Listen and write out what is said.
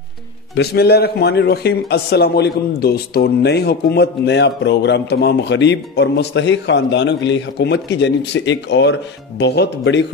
बिस्मिल्लाहिर्रहमानिर्रहीम। अस्सलाम वालेकुम दोस्तों, नई हुकूमत नया प्रोग्राम, तमाम गरीब और मुस्तहिक ख़ानदानों के लिए हुकूमत की जानिब से एक और बहुत बड़ी।